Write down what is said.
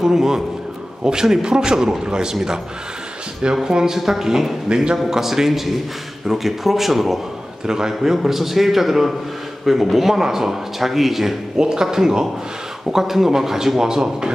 투룸은 옵션이 풀옵션으로 들어가 있습니다. 에어컨, 세탁기, 냉장고, 가스레인지 이렇게 풀옵션으로 들어가 있고요. 그래서 세입자들은 거의 뭐 몸만 와서 자기 이제 옷 같은 것만 가지고 와서.